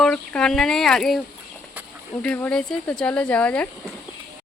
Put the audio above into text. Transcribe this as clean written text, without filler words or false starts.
ওর কান্না নেই, আগে উঠে পড়েছে। তো চলো যাওয়া যাক।